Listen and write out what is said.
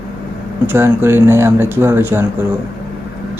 Join করি নাই, আমরা কিভাবে জয়েন করব?